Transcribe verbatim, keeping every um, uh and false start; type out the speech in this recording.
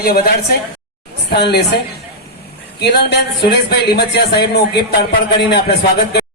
વધારશે, સ્થાન લેશે. કિરણબેન સુરેશભાઈ લીમચિયા સાહેબનું ગિફ્ટ અર્પણ કરીને આપણે સ્વાગત.